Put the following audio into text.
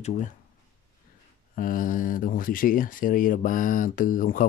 Chú đồng hồ Thụy Sĩ, series là 3400.